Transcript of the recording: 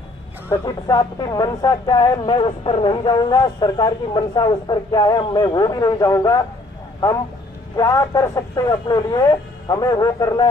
सचिव साहब की मंशा क्या है मैं उस पर नहीं जाऊंगा, सरकार की मंशा उस पर क्या है मैं वो भी नहीं जाऊंगा। हम क्या कर सकते हैं अपने लिए, हमें वो करना।